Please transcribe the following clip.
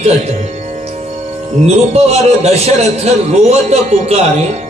नृपवर दशरथ रोवत पुकारे.